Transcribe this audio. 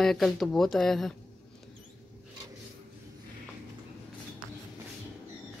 कल तो बहुत आया था।